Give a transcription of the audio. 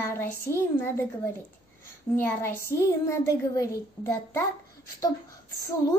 О России надо говорить. Мне о России надо говорить, да так, чтоб вслух.